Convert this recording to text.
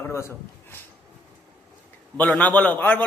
করে বসো। বলো না, বলো, আবার বলো।